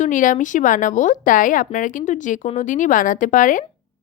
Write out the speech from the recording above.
নিরামিষই বানাবো, তাই আপনারা কিন্তু যে কোনো দিনই বানাতে পারেন।